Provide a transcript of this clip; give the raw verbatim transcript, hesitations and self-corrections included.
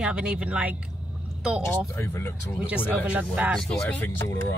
Haven't even like thought just of. We just Overlooked all the, all the electric work. overlooked that. We thought everything's all alright.